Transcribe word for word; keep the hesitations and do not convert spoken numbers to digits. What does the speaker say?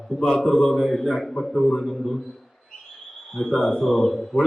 ತುಂಬಾ ಹತ್ರದವನೇ, ಇಲ್ಲೇ ಅಕ್ಕಪಕ್ಕದವ್ರೆ ನಮ್ದು, ಆಯ್ತಾ? ಸೊ.